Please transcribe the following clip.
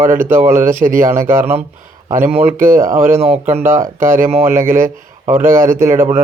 നിലപാടെടുത്തത് വളരെ ശരിയാണ്. കാരണം അനുമോൾക്ക് അവരെ നോക്കേണ്ട കാര്യമോ അല്ലെങ്കിൽ അവരുടെ കാര്യത്തിൽ ഇടപെടേണ്ട.